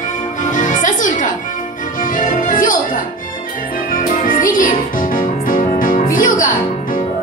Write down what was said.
Сосулька, елка, снегирь, вьюга.